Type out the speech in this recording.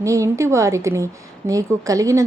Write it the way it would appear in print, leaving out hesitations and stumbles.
నీ ఇంటి వారికిని నీకు కలిగిన.